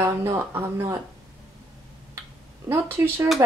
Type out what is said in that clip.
I'm not too sure about.